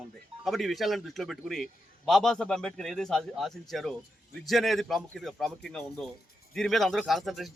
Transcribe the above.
ఉంది. కాబట్టి ఈ విషయాలను దృష్టిలో పెట్టుకుని బాబాసాహెబ్ అంబేద్కర్ ఏదైతే ఆశించారో, విద్య అనేది ప్రాముఖ్యంగా ఉందో దీని మీద అందరూ కాన్సన్ట్రేషన్.